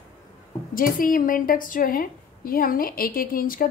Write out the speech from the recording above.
जैसे ये main Tux जो है ये हमने 1-1 इंच का।